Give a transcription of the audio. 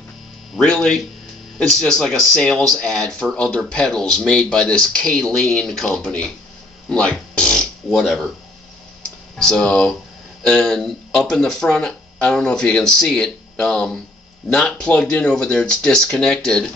Really? It's just like a sales ad for other pedals made by this Caline company. I'm like, pfft, whatever. So, and up in the front, I don't know if you can see it, not plugged in over there, it's disconnected.